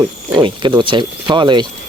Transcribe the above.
อุ้ย กระโดดใส่พ่อเลย